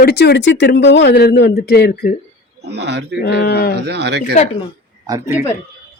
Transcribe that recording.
ஒடிச்சு ஒடிச்சு திரும்பவும் அதுல இருந்து வந்துட்டே இருக்கு. ஆமாம், அறுத்துக்கிட்டே இருக்கும். அதுதான் அரைக்கீரை. காட்டுமா? அறுத்துக்கிட்டே.